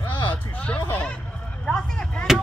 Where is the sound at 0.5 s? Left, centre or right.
Centre.